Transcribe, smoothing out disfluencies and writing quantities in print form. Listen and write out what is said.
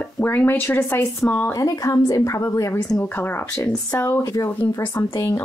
Wearing my true to size small, and it comes in probably every single color option. So if you're looking for something